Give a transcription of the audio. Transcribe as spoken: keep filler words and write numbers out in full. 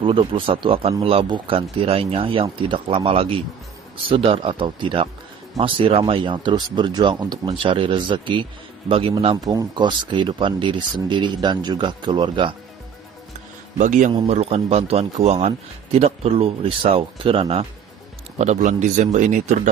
Dua puluh satu akan melabuhkan tirainya yang tidak lama lagi. Sedar atau tidak, masih ramai yang terus berjuang untuk mencari rezeki bagi menampung kos kehidupan diri sendiri dan juga keluarga. Bagi yang memerlukan bantuan kewangan, tidak perlu risau kerana pada bulan Disember ini terdapat